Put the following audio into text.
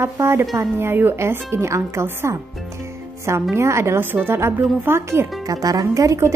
Apa depannya US ini Uncle Sam? Samnya adalah Sultan Abdul Mufakir, kata Rangga dikutip.